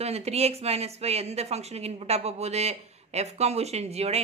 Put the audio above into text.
So இந்த 3x minus 5 எந்த ஃபங்க்ஷனுக்கு இன்புட்டாக போக போகுது? F composition ஜியோட.